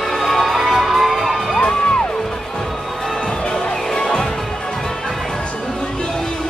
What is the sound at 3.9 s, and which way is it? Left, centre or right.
Music, centre.